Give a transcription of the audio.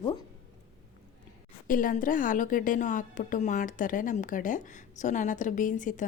ಇಲ್ಲಾಂದರೆ ಆಲೂಗೆಡ್ಡೆನೂ ಹಾಕ್ಬಿಟ್ಟು ಮಾಡ್ತಾರೆ ನಮ್ಮ ಕಡೆ. ಸೊ ನನ್ನ ಹತ್ರ ಬೀನ್ಸ್ ಇತ್ತು.